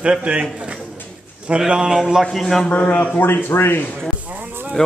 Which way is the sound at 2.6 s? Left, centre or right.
Left.